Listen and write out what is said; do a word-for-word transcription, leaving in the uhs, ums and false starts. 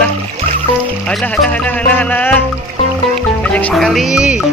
Alah, alah, alah, alah, alah. Banyak sekali.